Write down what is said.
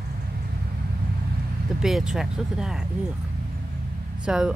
The beer traps, look at that. Ugh. So